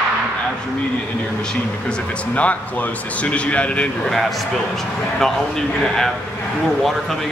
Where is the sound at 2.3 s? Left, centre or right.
Left.